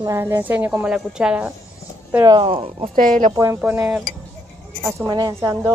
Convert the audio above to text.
Le enseño como la cuchara, pero ustedes lo pueden poner a su manera, sean 2.